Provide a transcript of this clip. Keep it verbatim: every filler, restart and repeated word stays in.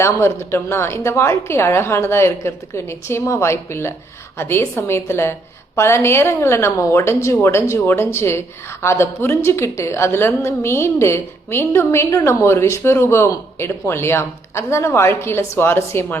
இல்லாம இருந்துட்டோம்னா இந்த வாழ்க்கை அழகானதா இருக்கிறதுக்கு நிச்சயமா வாய்ப்பு இல்லை. அதே சமயத்துல பல நேரங்களில் நம்ம உடஞ்சு உடஞ்சு உடஞ்சு அதை புரிஞ்சுக்கிட்டு அதுல இருந்து மீண்டு மீண்டும் மீண்டும் நம்ம ஒரு விஸ்வரூபம் எடுப்போம் இல்லையா? அதுதானே வாழ்க்கையில சுவாரஸ்யமான.